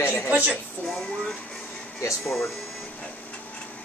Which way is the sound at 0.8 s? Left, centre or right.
Centre.